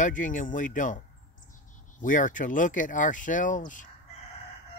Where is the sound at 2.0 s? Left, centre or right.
Left.